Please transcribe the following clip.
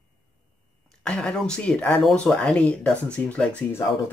I don't see it. And also Annie doesn't seem like she's out of